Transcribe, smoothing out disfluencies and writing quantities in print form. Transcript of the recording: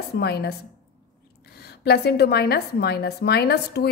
Minus, plus into minus minus, minus 2.